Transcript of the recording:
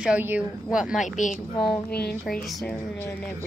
Show you what might be evolving pretty soon and everything.